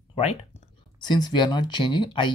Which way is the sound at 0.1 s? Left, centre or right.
Left.